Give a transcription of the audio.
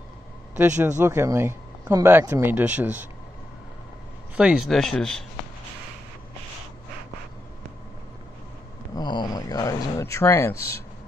Dishes, look at me. Come back to me, Dishes. Please, Dishes. Oh my God, he's in a trance.